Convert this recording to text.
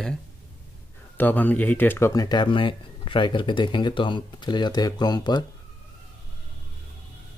है। तो अब हम यही टेस्ट को अपने टैब में ट्राई करके देखेंगे। तो हम चले जाते हैं क्रोम पर।